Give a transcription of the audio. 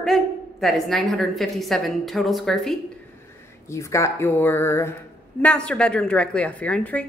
That is 957 total square feet. You've got your master bedroom directly off your entry.